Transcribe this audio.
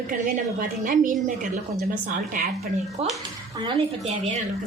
ஏற்கனவே நம்ம பார்த்திங்கன்னா மீல் மேக்கரில் கொஞ்சமாக சால்ட் ஆட் பண்ணியிருக்கோம். அதனால் இப்போ தேவையான அளவுக்கு.